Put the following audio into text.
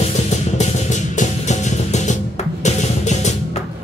(no speech)